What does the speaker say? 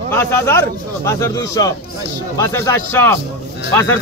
5000, 5200, 5400, 5000।